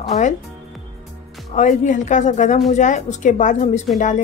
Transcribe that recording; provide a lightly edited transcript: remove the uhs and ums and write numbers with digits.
Oil. Oil भी हल्का सा गर्म हो जाए उसके बाद हम इसमें डालें।